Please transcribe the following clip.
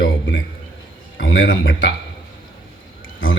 ಒಬ್ಬನೇ, ಅವನೇ ನಮ್ಮ ಭಟ್ಟ. ಅವನ.